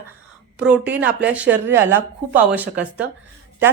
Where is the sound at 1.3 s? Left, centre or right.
Centre.